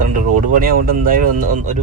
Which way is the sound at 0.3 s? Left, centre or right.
Right.